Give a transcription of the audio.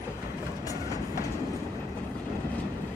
(no speech)